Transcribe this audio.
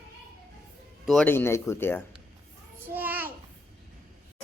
તોડી નાખ્યું ત્યાં.